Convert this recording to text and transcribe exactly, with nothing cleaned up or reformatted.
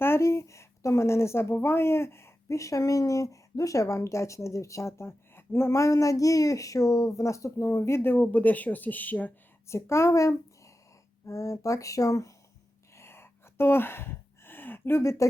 Хто мене не забуває, пише мені. Дуже вам вдячна, дівчата. Маю надію, що в наступному відео буде щось іще цікаве. Так що, хто любить.